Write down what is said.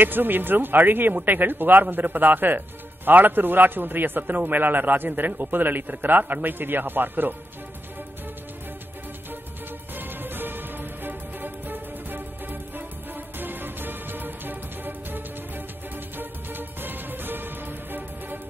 நேற்றும் இன்றும் அழுகிய முட்டைகள் புகார் வந்திருப்பதாக ஆலத்தூர் ஊராட்சி ஒன்றிய சத்துணவு மேலாளர் ராஜேந்திரன் ஒப்புதல் அளித்திருக்கிறார். அண்மை செய்தியாக பார்க்கிறோம்.